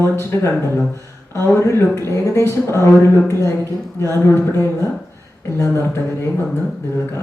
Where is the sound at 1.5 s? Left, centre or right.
Left.